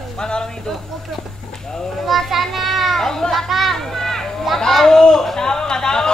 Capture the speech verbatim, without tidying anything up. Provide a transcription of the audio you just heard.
Mana orang itu? Sebelah sana, di belakang. Belakang. Tahu. Tahu, nggak tahu.